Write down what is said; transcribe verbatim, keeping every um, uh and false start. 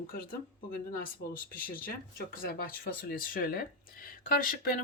Kırdım. Bugün de nasip olursa pişireceğim. Çok güzel bahçe fasulyesi şöyle. Karışık benim.